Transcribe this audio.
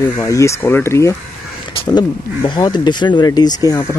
वाह, ये scholar tree है, मतलब बहुत डिफरेंट वैरायटीज़ के यहाँ पर।